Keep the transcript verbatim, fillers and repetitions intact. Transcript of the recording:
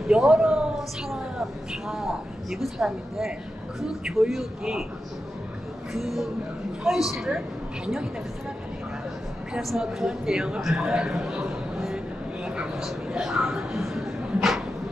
여러 사람 다 미국 사람인데 그 교육이 그, 그 현실을 반영이 된다고 생각합니다. 그래서 그런 내용을 발표하려고 오늘 모여게 것입니다.